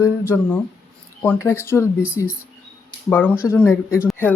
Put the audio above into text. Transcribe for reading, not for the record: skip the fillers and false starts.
জন্য contractual basis 12 মাসের জন্য একজন।